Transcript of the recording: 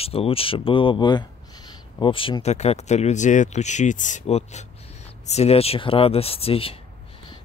Что лучше было бы, в общем-то, как-то людей отучить от телячьих радостей.